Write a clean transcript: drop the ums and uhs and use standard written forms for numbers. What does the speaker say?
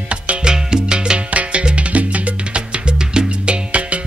(no speech)